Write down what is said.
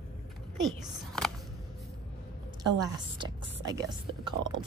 These elastics, I guess they're called.